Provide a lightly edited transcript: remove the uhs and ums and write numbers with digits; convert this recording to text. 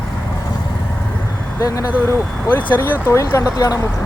ഇതെങ്ങനെ ഒരു ചെറിയ തൊഴിൽ കണ്ടെത്തിയാണ്.